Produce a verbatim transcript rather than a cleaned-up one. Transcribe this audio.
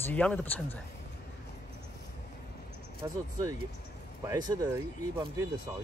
是一样的都不存在。但是这白色的一般变得少。